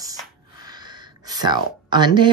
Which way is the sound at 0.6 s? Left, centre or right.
Centre.